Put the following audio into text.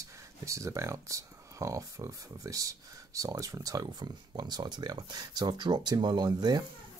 This is about half of this size from total from one side to the other. So I've dropped in my line there.